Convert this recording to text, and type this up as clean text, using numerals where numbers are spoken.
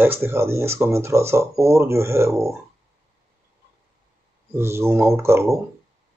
दिखा दी है। इसको मैं थोड़ा सा और जो है वो जूम आउट कर लूँ।